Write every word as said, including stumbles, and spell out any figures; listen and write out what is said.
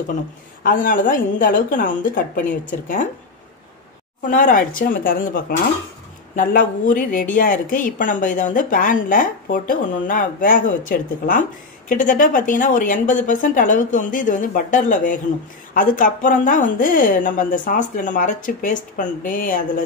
எடுத்துக்கணும். அதனால தான் இந்த அளவுக்கு நான் வந்து கட் பண்ணி வச்சுருக்கேன். Half an hour ஆயிடுச்சு, நம்ம திறந்து பார்க்கலாம். நல்லா ஊறி ரெடியாக இருக்குது. இப்போ நம்ம இதை வந்து பேனில் போட்டு ஒன்று ஒன்றா வேக வச்சு எடுத்துக்கலாம். கிட்டத்தட்ட பார்த்திங்கன்னா ஒரு எண்பது பர்சன்ட் அளவுக்கு வந்து இது வந்து பட்டரில் வேகணும். அதுக்கப்புறம் தான் வந்து நம்ம அந்த சாஸில் நம்ம அரைச்சி பேஸ்ட் பண்ணி அதில்.